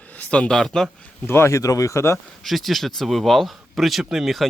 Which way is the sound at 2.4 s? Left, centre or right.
Centre.